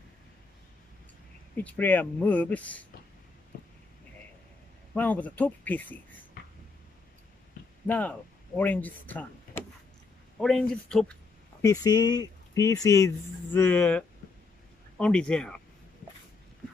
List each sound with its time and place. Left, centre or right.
1.6 s speech: centre
3.5 s a sound: left
4.9 s speech: centre
7.8 s speech: centre
11.6 s speech: centre